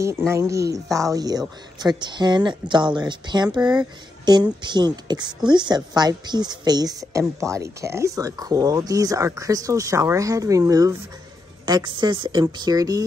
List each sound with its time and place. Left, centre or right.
0.3 s a woman's voice: centre